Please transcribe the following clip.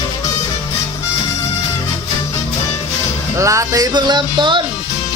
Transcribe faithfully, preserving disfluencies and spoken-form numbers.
ลาตรีเพิ่งเริ่มต้น